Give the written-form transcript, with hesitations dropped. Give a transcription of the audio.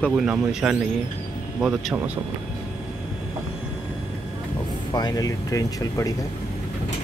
का कोई नामो निशान नहीं है, बहुत अच्छा मौसम हो रहा है। और फाइनली ट्रेन चल पड़ी है।